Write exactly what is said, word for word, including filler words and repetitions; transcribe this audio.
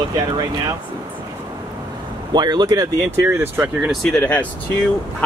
Look at it right now. While you're looking at the interior of this truck, you're gonna see that it has two